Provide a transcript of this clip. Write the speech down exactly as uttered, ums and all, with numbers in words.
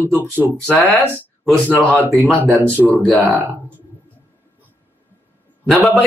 Untuk sukses, husnul khotimah, dan surga. Nah, Bapak